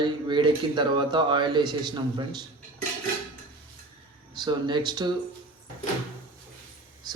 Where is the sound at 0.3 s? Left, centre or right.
Centre.